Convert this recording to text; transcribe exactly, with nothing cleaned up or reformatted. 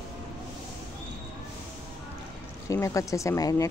फिर मैं को अच्छे से मैरिनेट।